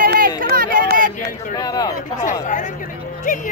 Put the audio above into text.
David, come on, David. Come on.